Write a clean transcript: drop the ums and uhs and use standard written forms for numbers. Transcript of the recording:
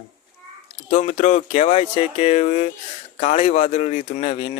તો મિત્રો, કહેવાય છે કે કાળી વાદળી તુને.